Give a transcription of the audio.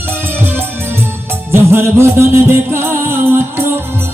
যাহার বদন দেখা মাত্র।